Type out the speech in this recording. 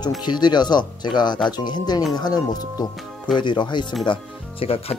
좀 길들여서 제가 나중에 핸들링 하는 모습도 보여드리도록 하겠습니다. 제가